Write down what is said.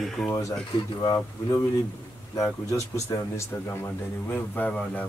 The chorus, I take the rap. We don't really, like, we just posted on Instagram and then it went viral. Like.